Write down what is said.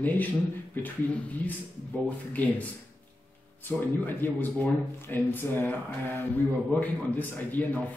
Between these both games. So a new idea was born, and we were working on this idea now.